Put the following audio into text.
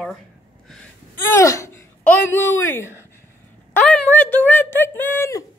Ugh, I'm Louie. I'm Red the Red Pikmin.